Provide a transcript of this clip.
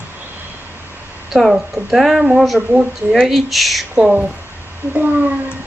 Так, де може бути яєчко? Да.